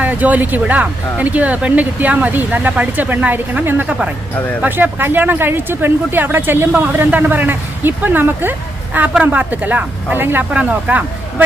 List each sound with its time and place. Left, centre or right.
0.0 s speech: right
10.5 s speech: right